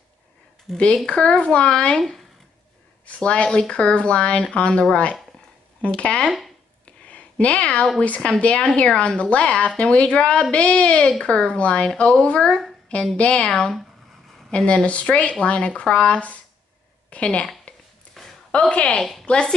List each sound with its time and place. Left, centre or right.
0.7 s speech: centre
1.0 s speech: left
3.1 s speech: left
7.1 s a sound: left
8.2 s speech: left
13.5 s speech: centre
17.7 s a sound: left
18.2 s a sound: centre
18.7 s speech: left
18.9 s speech: centre
19.2 s speech: left